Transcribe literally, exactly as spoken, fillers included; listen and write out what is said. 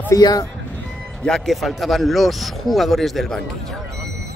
Vacía, ya que faltaban los jugadores del banquillo.